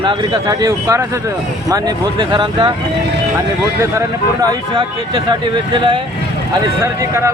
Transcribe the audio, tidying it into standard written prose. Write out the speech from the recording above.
नागरिकासाठी उपकारच मान्य भोसले सरांचा आणि भोसले सरांनी पूर्ण आयुष्य हा केजच्यासाठी वेचलेला आहे आणि सर जी करा.